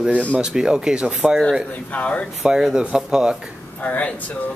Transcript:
That it must be okay. So fire it. Powered. Fire the puck. All right. So.